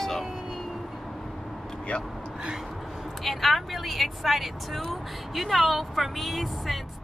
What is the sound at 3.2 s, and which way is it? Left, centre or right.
Speech, centre.